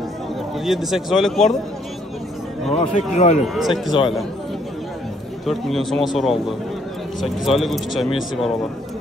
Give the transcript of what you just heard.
7-8 oylik bordi? Ha, 8 oylik. 8 oylik. 4 million so'm so'raldi. 8 oylik o'kicha Messi bor.